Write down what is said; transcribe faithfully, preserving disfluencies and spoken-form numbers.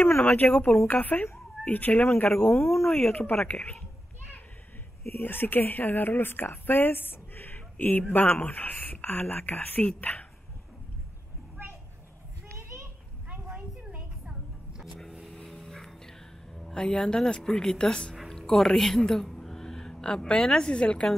Nomás llego por un café y Sheila me encargó uno y otro para Kevin. Y así que agarro los cafés y vámonos a la casita. Allá andan las pulguitas corriendo. Apenas si se alcanza.